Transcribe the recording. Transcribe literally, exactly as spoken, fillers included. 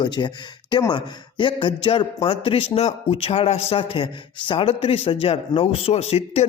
છે. તેમાં એક હજાર પાંત્રીસના ઉછાળા સાથે સાડત્રીસ હજાર નવસો સિત્તેર.